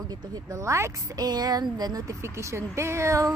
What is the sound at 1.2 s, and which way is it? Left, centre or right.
Speech, right.